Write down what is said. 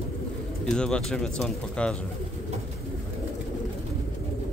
I zobaczymy, co on pokaże.